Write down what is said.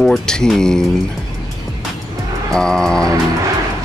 14.